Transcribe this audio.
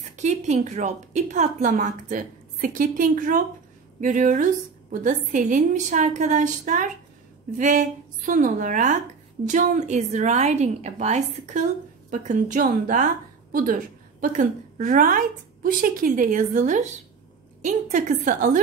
Skipping rope, ip atlamaktı. Skipping rope görüyoruz. Bu da Selin'miş arkadaşlar. Ve son olarak John is riding a bicycle. Bakın John da budur. Bakın ride bu şekilde yazılır. Ing takısı alır.